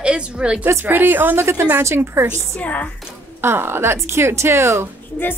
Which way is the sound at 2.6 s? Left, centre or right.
Left.